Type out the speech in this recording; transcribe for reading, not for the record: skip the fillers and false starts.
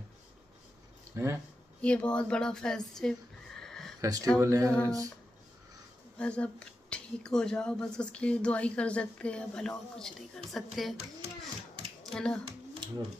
हैं? ये बहुत बड़ा फेस्टिवल है। बस अब ठीक हो जाओ, बस उसके लिए दुआ ही कर सकते हैं, भला और कुछ नहीं कर सकते, है ना।